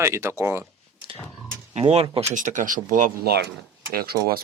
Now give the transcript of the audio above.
І такого. Морква, щось таке, щоб була влажна. Якщо у вас.